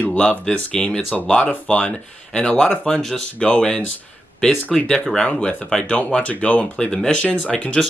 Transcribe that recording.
Love this game. It's a lot of fun, and a lot of fun just to go and basically dick around with. If I don't want to go and play the missions, I can just